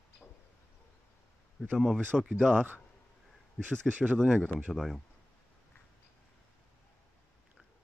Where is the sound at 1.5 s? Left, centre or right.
Centre.